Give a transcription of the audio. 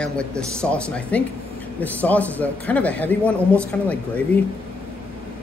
With this sauce, and I think this sauce is a kind of a heavy one, almost kind of like gravy.